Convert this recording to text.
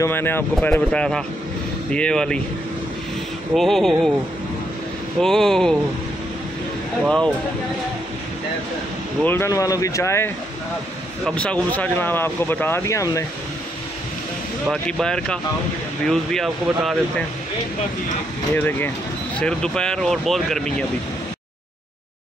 जो मैंने आपको पहले बताया था ये वाली। ओह ओह वाओ, गोल्डन वालों की चाय, खबसा खुबसा जनाब आपको बता दिया हमने। बाकी बाहर का व्यूज़ भी आपको बता देते हैं। ये देखें, सिर्फ दोपहर और बहुत गर्मी है अभी।